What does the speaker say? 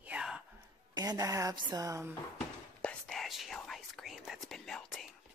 Yeah. And I have some pistachio ice cream that's been melting.